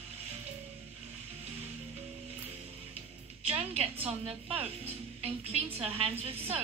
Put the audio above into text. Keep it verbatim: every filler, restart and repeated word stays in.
Joan gets on the boat and cleans her hands with soap.